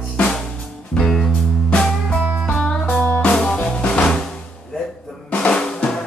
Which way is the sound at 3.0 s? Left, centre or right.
Left.